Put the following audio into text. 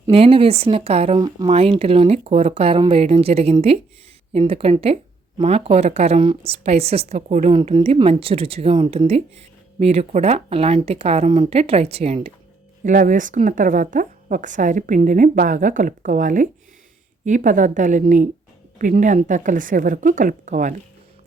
నేను వేసిన కారం మా ఇంటిలోని కూరకారం వేయడం జరిగింది. ఎందుకంటే మా కూరకారం స్పైసెస్తో కూడి ఉంటుంది, మంచి రుచిగా ఉంటుంది. మీరు కూడా అలాంటి కారం ఉంటే ట్రై చేయండి. ఇలా వేసుకున్న తర్వాత ఒకసారి పిండిని బాగా కలుపుకోవాలి. ఈ పదార్థాలన్నీ పిండి అంతా కలిసే వరకు కలుపుకోవాలి.